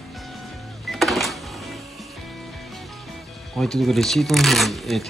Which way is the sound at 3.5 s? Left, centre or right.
Centre.